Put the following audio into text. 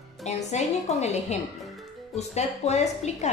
Enseñe con el ejemplo. Usted puede explicar.